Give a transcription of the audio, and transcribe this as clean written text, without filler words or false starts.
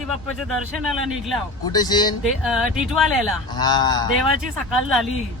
बाप्पाच्या दर्शनाला निघला. कुठे शीन? टिटवाल्याला. हा. देवाची सकाळ झाली.